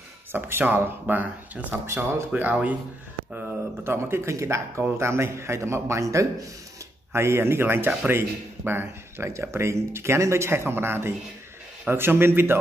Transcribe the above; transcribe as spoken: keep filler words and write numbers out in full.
សប់ខ្យល់បាទអញ្ចឹងសប់ខ្យល់ធ្វើឲ្យបន្តមកទៀតឃើញគេដាក់កុលតាមនេះហើយទៅមកបាញ់ទៅហើយនេះកន្លែងចាក់ប្រេងបាទកន្លែងចាក់ប្រេងចង្ក្រាននេះនៅឆេះធម្មតាទេខ្ញុំមានវីដេ